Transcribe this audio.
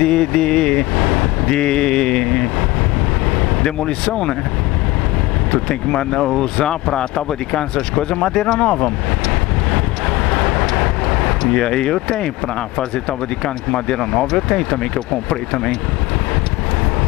De demolição, né? Tu tem que mandar usar para tábua de carne, essas coisas, madeira nova. E aí eu tenho para fazer tábua de carne com madeira nova, eu tenho também, que eu comprei também.